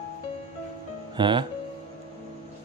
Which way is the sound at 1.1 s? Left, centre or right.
Centre.